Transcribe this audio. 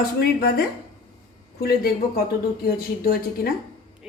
10 minute বাদে খুলে দেখবো কত দূর কী হয়েছে, সিদ্ধ হয়েছে কিনা।